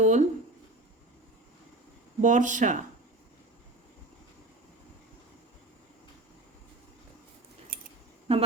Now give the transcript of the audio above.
বর্ষা।